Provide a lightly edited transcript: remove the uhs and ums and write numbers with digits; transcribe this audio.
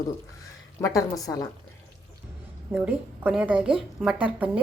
ಮಟರ್ ಮಸಾಲ. ನೋಡಿ, ಕೊನೆಯದಾಗಿ ಮಟರ್ ಪನ್ನೀರ್.